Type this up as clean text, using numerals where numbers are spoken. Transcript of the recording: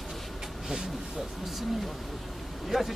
Я